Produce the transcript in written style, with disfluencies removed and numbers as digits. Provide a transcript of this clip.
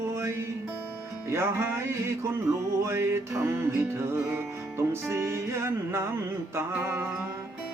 วย อย่าให้คนรวยทำให้เธอต้องเสียน้ำตา